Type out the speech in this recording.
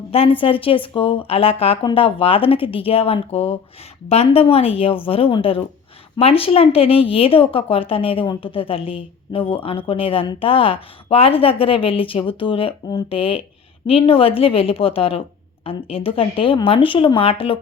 దాన్ని సరిచేసుకో. అలా కాకుండా వాదనకి దిగావనుకో, బంధము అని ఎవ్వరూ ఉండరు. మనుషులంటేనే ఏదో ఒక కొరత అనేది ఉంటుంది తల్లి. నువ్వు అనుకునేదంతా వారి దగ్గరే వెళ్ళి చెబుతూ ఉంటే నిన్ను వదిలి వెళ్ళిపోతారు. ఎందుకంటే మనుషులు మాటలు.